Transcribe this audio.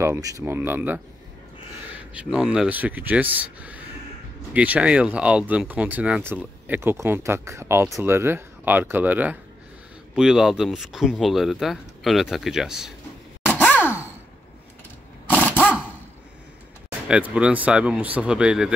Almıştım ondan da. Şimdi onları sökeceğiz. Geçen yıl aldığım Continental EcoContact 6'ları arkalara, bu yıl aldığımız Kumho'ları da öne takacağız. Evet, buranın sahibi Mustafa Bey'le de